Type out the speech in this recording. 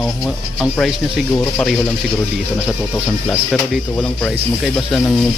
Ang price niya siguro pareho lang siguro dito, nasa 2,000 plus. Pero dito walang price. Magkaiba sila ng